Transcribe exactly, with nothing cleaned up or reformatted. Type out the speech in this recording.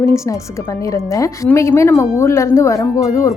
Evening ஸ்நாக்ஸுக்கு பண்ணியிருந்தேன். உண்மைக்குமே நம்ம ஊர்லேருந்து வரும்போது ஒரு.